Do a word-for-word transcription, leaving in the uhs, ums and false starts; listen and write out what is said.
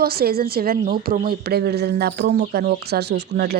Season seven new promo ఇప్పుడే విడుదలైంది. ఆ ప్రోమో కానీ ఒకసారి చూసుకున్నట్లయితే.